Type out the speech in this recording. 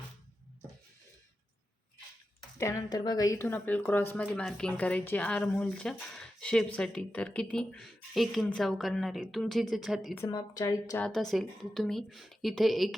त्यानंतर बघा, इथून आपल्याला क्रॉसमध्ये मार्किंग करायची आर्महोलच्या शेपसाठी. तर किती 1 इंचावर करणार आहे. तुमची जर छातीचं माप 40च्या आत असेल तर तुम्ही इथे 1.